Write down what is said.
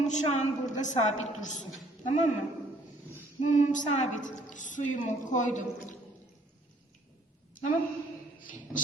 Şu an burada sabit dursun. Tamam mı? Mumum sabit. Suyumu koydum. Tamam.